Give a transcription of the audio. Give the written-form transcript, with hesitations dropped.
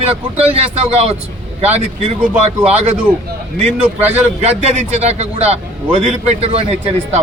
మీద కుట్రలు చేస్తావు కావచ్చు, కానీ తిరుగుబాటు ఆగదు. నిన్ను ప్రజలు గద్దె దించేదాకా కూడా వదిలిపెట్టరు అని హెచ్చరిస్తా.